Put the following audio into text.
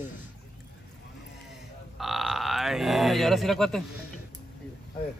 Ay, ahora sí la cuate. A ver.